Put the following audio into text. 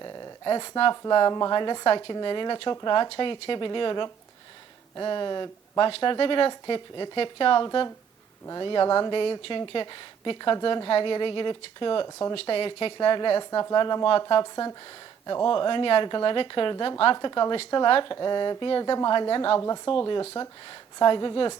Esnafla, mahalle sakinleriyle çok rahat çay içebiliyorum. Başlarda biraz tepki aldım. Yalan değil çünkü bir kadın her yere girip çıkıyor. Sonuçta erkeklerle, esnaflarla muhatapsın. O ön yargıları kırdım. Artık alıştılar. Bir yerde mahallenin ablası oluyorsun. Saygı.